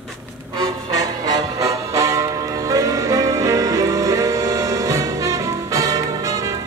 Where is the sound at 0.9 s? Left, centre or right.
Right.